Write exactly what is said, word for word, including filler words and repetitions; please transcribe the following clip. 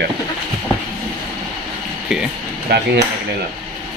Okay. Rocking and recliner.